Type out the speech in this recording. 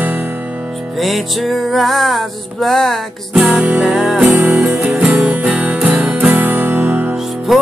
She paints her eyes as black as night now. She